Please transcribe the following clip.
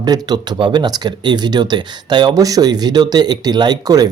Update তথ্য পাবেন আজকের এই ভিডিওতে। তাই অবশ্যই ভিডিওতে একটি লাইক করে।